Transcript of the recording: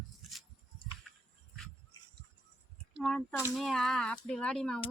પણ તો મેં આ આપણી વાડીમાં.